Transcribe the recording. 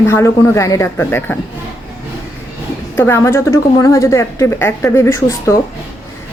ভালো কোনো gynae doctor দেখান। তবে আমার যতটুকু মনে হয়, যদি একটা বেবি সুস্থ।